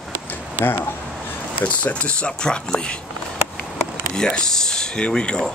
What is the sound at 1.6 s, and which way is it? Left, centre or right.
Speech, left.